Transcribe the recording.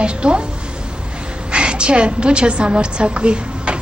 Մեր տուն։ Չէ, դու չես համարձակվի։